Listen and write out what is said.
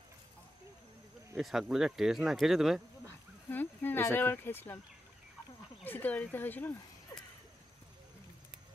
এই শাকগুলো যা টেস্ট না, খেয়েছো তুমি? হুম, আগের বার খেয়েছিলাম, শীতের বাড়িতে হয়েছিল না।